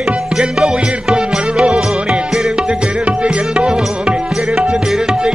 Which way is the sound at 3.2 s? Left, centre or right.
Right.